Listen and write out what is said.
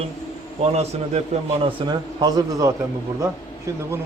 Vanasını, deprem vanasını hazırdı zaten bu burada. Şimdi bunu